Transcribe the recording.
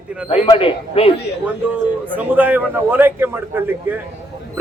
ದಯಮಾಡಿ ಪ್ಲೀಸ್. ಒಂದು ಸಮುದಾಯವನ್ನ ಓಲೈಕೆ ಮಾಡ್ಕೊಳ್ಳಿಕ್ಕೆ.